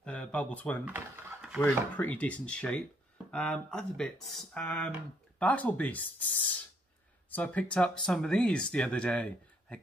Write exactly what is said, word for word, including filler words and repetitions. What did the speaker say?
The bubbles weren't were in pretty decent shape. Um, other bits, um, Battle Beasts. So I picked up some of these the other day.